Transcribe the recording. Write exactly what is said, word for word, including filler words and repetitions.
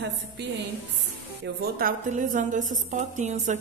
Recipientes. Eu vou estar utilizando esses potinhos aqui.